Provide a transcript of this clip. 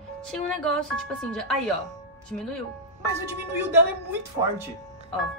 Tinha um negócio, tipo assim, de... Aí, ó, diminuiu. Mas o diminuiu dela é muito forte. Ó.